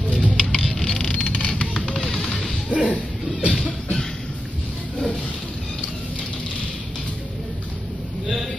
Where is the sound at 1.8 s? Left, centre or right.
Left.